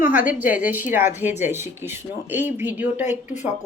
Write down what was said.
মহাদেব, জয় জয় শ্রী রাধে, জয় শ্রীকৃষ্ণ। এই ভিডিওটা একটু সকল।